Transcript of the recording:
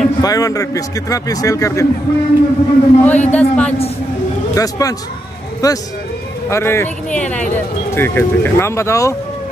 500 piece. कितना piece cell कर दिया? वही 10-5। 10-5 बस। अरे नहीं है ना इधर। ठीक है ठीक है, नाम बताओ।